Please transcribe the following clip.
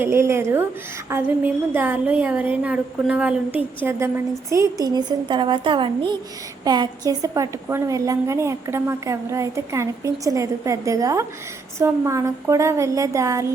తెలియలేదు. అవి మేము దారిలో ఎవరైనా అడుక్కున్న వాళ్ళు ఉంటే ఇచ్చేద్దామనేసి తినేసిన తర్వాత అవన్నీ ప్యాక్ చేసి పట్టుకొని వెళ్ళంగానే ఎక్కడ మాకు ఎవరు అయితే కనిపించలేదు పెద్దగా. సో మనకు కూడా వెళ్ళే దారిలో.